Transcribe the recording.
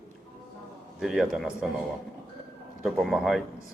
Дев'ята настанова. Допомагай.